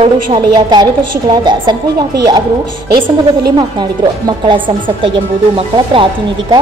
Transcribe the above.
ಪ್ರೌಢಶಾಲೆಯ ಕಾರ್ಯದರ್ಶಿಗಳಾದ ಸಂಕಯ್ಯ ಅವರು ಈ ಸಂದರ್ಭದಲ್ಲಿ ಮಾತನಾಡಿದರು. ಮಕ್ಕಳ ಸಂಸತ್ತು ಎಂಬುದು ಮಕ್ಕಳ ಪ್ರಾತಿನಿಧಿಕ.